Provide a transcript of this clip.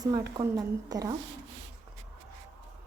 ಮಾಡ್ಕೊಂಡ ನಂತರ.